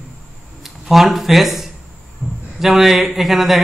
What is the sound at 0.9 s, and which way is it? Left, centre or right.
A man's voice, centre.